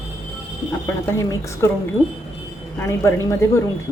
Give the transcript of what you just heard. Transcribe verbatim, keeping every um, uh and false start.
आपण आता हे मिक्स करून घेऊ आणि बरणीमध्ये भरून ठेवू.